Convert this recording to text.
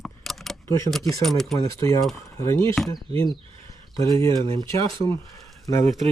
Точно такий самий, як в мене стояв раніше, він перевіреним часом на електричному.